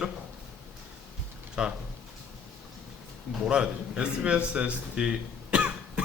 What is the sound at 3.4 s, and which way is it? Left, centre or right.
A man's voice, centre.